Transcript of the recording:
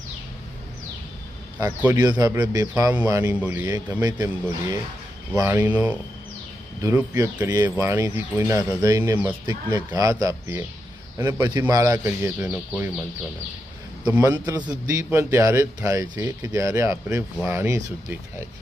આખો દિવસ આપણે બેફામ વાણી બોલીએ, ગમે તેમ બોલીએ, વાણીનો દુરુપયોગ કરીએ, વાણીથી કોઈના હૃદયને, મસ્તિષ્કને ઘાત આપીએ અને પછી માળા કરીએ તો એનો કોઈ મંત્ર નથી. તો મંત્ર શુદ્ધિ પણ ત્યારે જ થાય છે કે જ્યારે આપણે વાણી શુદ્ધિ થાય છે.